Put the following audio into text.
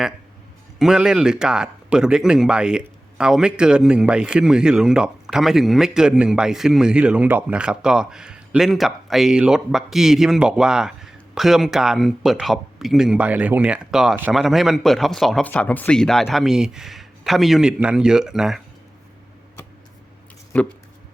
เมื่อเล่นหรือการ์ดเปิด top deck หนึ่งใบ เอาไม่เกินหนึ่งใบขึ้นมือที่เหลือลง drop ทำไมถึงไม่เกินหนึ่งใบขึ้นมือที่เหลือลง drop นะครับ ก็เล่นกับไอ้รถ buggy ที่มันบอกว่าเพิ่มการเปิด top อีกหนึ่งใบอะไรพวกเนี้ยก็สามารถทำให้มันเปิด top 2 top 3 top 4ได้ ถ้ามี unit นั้นเยอะนะ ปึ๊บ